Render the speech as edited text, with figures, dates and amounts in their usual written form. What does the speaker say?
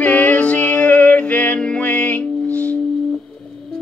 Busier than wings.